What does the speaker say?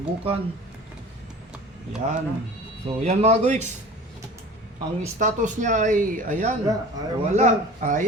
Bukan. Yan. So, yan mga guiks. Ang status niya ay, ayan, Wala, ayaw wala. Ayaw.